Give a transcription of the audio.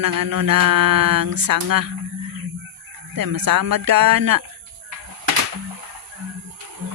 Ng ano, ng sanga. Te, masamad ka na.